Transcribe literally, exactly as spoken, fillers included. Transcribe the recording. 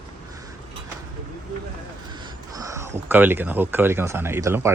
ഹുക്ക വലിക്കുന്ന ഹുക്ക വലിക്കുന്ന സാധനം. ഇതെല്ലാം.